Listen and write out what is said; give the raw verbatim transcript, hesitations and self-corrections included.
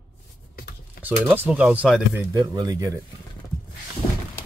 So let's look outside if he did really get it.